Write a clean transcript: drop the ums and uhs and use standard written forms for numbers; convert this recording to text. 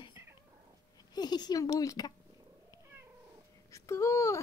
Симбулька. Что?